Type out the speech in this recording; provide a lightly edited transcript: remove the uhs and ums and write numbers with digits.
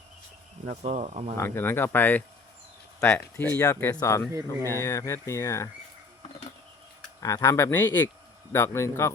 แล้วก็เอามา หลังจากนั้นก็ไป แตะที่ยอดเกสร เพศเมีย ตัวเมียเพศเมีย ทำแบบนี้อีกดอกหนึ่งก็